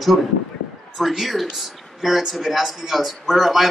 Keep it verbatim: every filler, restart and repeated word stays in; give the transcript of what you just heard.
Children. For years, parents have been asking us, where are my